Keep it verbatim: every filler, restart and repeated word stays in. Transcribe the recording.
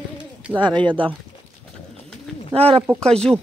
Зараз я дам. Зараз покажу.